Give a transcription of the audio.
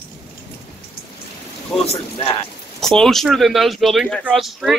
Closer than that. Closer than those buildings across the street?